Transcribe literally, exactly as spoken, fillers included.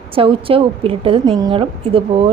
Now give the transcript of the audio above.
ചൗച്ചൗ ഉപ്പിലിട്ടത് നിങ്ങളും ഇതുപോലെ.